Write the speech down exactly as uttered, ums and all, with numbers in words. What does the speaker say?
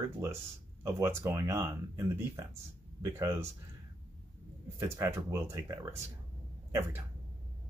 Regardless of what's going on in the defense, because Fitzpatrick will take that risk every time.